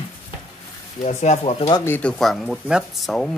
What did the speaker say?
Thì xe phù hợp cho bác đi từ khoảng 1m60.